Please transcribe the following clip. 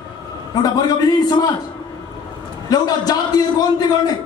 एउटा वर्गविहीन समाज, एउटा जातिहरूको अन्त्य गर्ने।